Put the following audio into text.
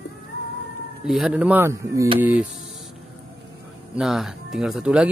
Lihat teman-teman. Wis. Nah, tinggal satu lagi.